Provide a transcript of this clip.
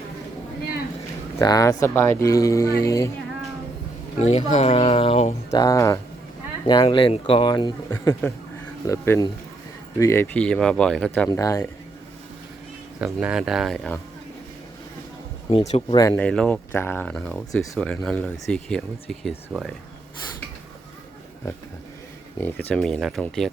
จ้าสบายดี 你好 จ้า ย่างเล่นก่อน เราเป็น VIP มาบ่อยเขาจำได้จำหน้าได้เอามีทุกแบรนด์ในโลกจ้านะครับสวยๆทั้งนั้นเลย CK โอ้ CK สวยนะครับนี่ก็จะมีนักท่องเที่ยว